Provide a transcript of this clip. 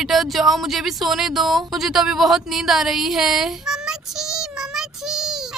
बेटा जाओ, मुझे भी सोने दो, मुझे तो अभी बहुत नींद आ रही है। मम्मा छी, मम्मा छी।